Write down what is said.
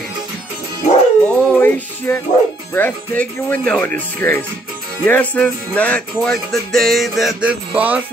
Holy shit, breathtaking with no disgrace. Yes, it's not quite the day that this boss